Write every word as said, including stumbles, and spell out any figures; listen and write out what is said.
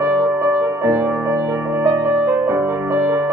(no speech)